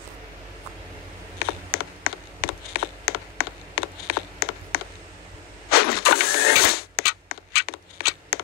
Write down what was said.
(no speech)